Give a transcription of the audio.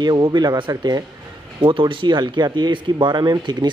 है वो भी लगा सकते हैं, वो थोड़ी सी हल्की आती है। इसकी 12 mm थिकनेस।